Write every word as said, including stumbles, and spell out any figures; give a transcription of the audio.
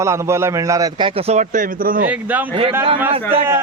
अनुभवायला मिळणार आहेत. काय कसं वाटतंय मित्रांनो? एकदम. एकदम मस्त.